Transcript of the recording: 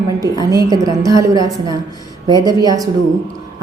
వంటి అనేక గ్రంథాలు రాసిన వేదవ్యాసుడు.